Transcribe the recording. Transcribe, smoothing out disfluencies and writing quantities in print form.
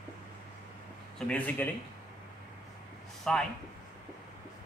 So basically psi.